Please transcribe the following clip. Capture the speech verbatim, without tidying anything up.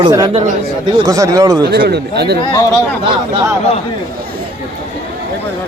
ఒకసారి నిలబడు. అందరూ.